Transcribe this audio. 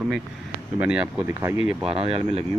में जो मैंने आपको दिखाई है, ये 12 रियाल में लगी।